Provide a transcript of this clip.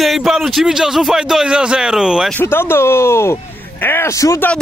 E para o time de azul faz 2-0. É chutador. É chutador.